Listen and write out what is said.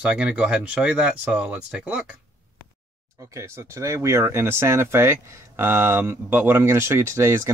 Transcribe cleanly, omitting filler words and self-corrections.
So I'm going to go ahead and show you that, so let's take a look. Okay, so today we are in a Santa Fe, but what I'm going to show you today is going